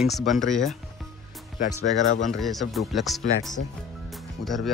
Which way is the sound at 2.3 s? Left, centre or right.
Centre.